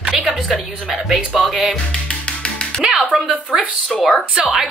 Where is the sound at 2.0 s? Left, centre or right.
Left.